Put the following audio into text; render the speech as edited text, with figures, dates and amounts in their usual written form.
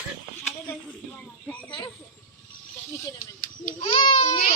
নিচে নেমে।